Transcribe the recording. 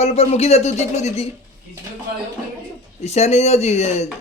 ઉપર મૂકી દે તું ચીપલું દીધી. ઈશાની હજી.